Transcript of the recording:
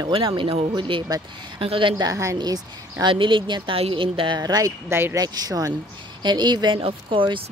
Una, may nahuhuli. But ang kagandahan is, nilid niya tayo in the right direction. And even, of course,